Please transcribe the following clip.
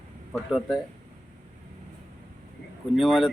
പട്ടുവത്തെ കുഞ്ഞുമോല.